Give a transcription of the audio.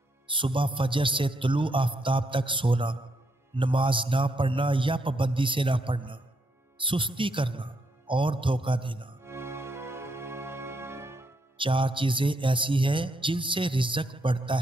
सुबह फजर से तुलू आफ्ताब तक सोना, नमाज ना पढ़ना या पाबंदी से ना पढ़ना, सुस्ती करना और धोखा देना। चार चीज़ें ऐसी हैं जिनसे रिज़्क बढ़ता।